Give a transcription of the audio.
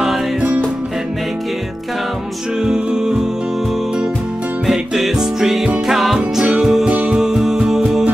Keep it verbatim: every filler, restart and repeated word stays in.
And make it come true. Make this dream come true.